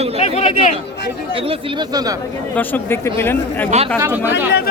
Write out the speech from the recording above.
এগুলো সিলভার চাঁদা। দর্শক দেখতে পেলেন একজন কাস্টমার।